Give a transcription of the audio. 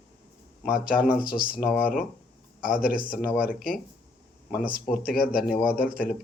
మా ఛానల్ చూస్తున్నవారు, ఆదరిస్తున్న వారికి మనస్ఫూర్తిగా ధన్యవాదాలు తెలుపు.